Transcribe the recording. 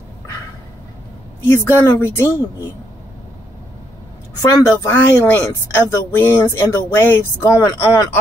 He's going to redeem you from the violence of the winds and the waves going on.